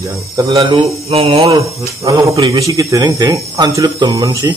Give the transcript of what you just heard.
Terlalu nongol. Anu kepriwe sih kita ning ding ancelep temen sih.